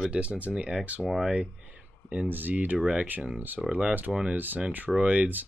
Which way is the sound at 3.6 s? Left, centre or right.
Centre.